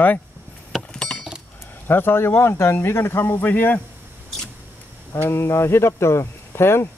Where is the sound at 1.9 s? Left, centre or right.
Left.